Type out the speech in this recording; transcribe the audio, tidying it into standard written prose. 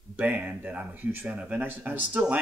band that I'm a huge fan of, and I still